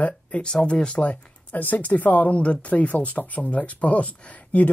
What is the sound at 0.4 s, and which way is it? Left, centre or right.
Speech, centre.